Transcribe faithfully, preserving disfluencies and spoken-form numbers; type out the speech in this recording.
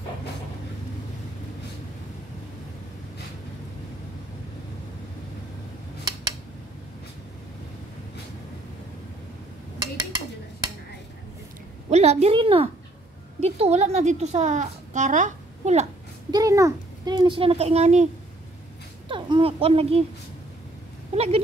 Wala, diri na. Dito, wala na dito sa kara. Wala. Diri na. Diri na sila nakaingani. Ito, mga kuan lagi. Wala gyud.